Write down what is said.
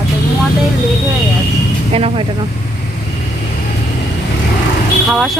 ঘুমাতে লেট হয়ে গেছে। কেন এটা না খাওয়ার।